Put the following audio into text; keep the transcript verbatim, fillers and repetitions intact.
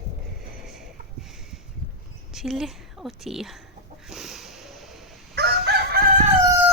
Çilli ot yiyor.